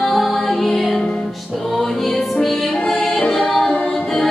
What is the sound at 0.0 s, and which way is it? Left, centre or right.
Music, centre.